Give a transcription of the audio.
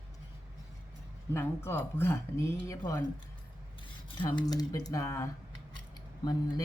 หนังกรอบค่ะ นี้ยายพร ทำมันเป็นตา มันเล็ก